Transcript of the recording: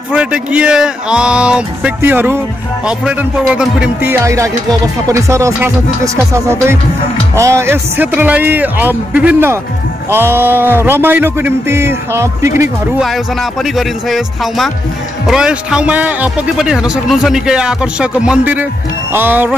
पर्यटकीय व्यक्तिहरू पर्यटन प्रवर्धनको निम्ति आइराखेको अवस्था पनि छ र साथसाथै त्यसका साथसाथै यस क्षेत्रलाई विभिन्न रमाइलोको निम्ति पिकनिकहरू आयोजना पनि गरिन्छ यस ठाउँमा। र यस ठाउँमा पक्कै पनि हेर्न सक्नुहुन्छ निकै आकर्षक मन्दिर।